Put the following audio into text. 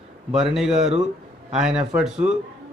భరణి గారు ఆయన ఎఫర్ట్స్.